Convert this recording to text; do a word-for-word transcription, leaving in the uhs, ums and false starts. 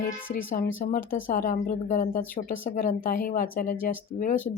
श्री स्वामी समर्थ सारामृत ग्रंथात छोटंसं ग्रंथ आहे, वाचायला जास्त वेळसुद्धा.